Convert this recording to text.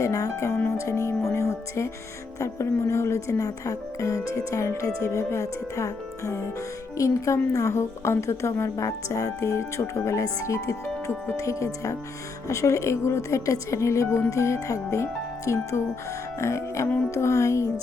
না, কেমন জানি মনে হচ্ছে। তারপরে মনে হলো যে না থাক, যে চ্যানেলটা যেভাবে আছে থাক, ইনকাম না হোক অন্তত আমার বাচ্চাদের ছোটোবেলার স্মৃতিটুকু থেকে যাক। আসলে এগুলো তো একটা চ্যানেলে বন্দি হয়ে থাকবে, কিন্তু এমন তো হয়।